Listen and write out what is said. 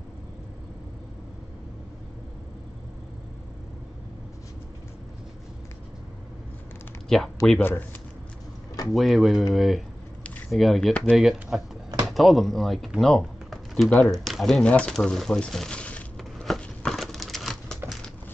Yeah, way better. Way, way, way, way. They got to get, they get, I told them, like, no, do better. I didn't ask for a replacement.